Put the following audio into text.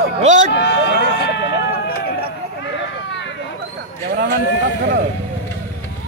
Cameraman focus करो।